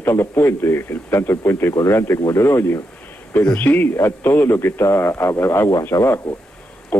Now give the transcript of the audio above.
Están los puentes, tanto el puente de Colgante como el Oroño, pero sí a todo lo que está aguas abajo.